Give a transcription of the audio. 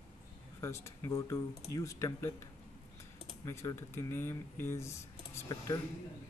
First go to use template, make sure that the name is Spectre.